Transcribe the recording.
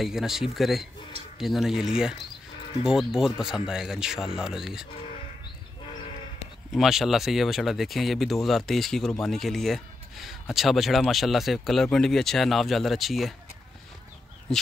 के नसीब करे जिन्होंने ये लिया है, बहुत बहुत पसंद आएगा इंशाअल्लाह अज़ीज़। माशाअल्लाह से ये बछड़ा देखें, ये भी 2023 की कुर्बानी के लिए है। अच्छा बछड़ा माशाअल्लाह से, कलर प्रिंट भी अच्छा है, नाफ झालर अच्छी है।